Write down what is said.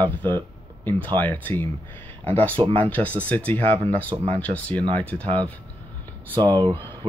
Have the entire team. And that's what Manchester City have, and that's what Manchester United have. So.